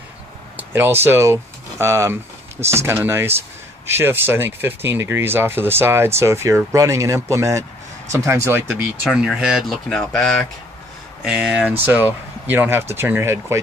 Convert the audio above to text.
It also, this is kind of nice, shifts I think 15 degrees off to the side. So if you're running an implement, sometimes you like to be turning your head, looking out back, and so you don't have to turn your head quite.